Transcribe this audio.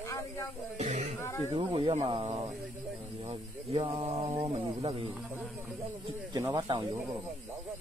ဒီသူကိုရမှာ ရမနေဘူးလား။ ကျွန်တော်က တောင်ရိုးပေါ့။